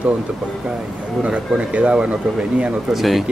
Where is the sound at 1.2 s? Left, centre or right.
Right.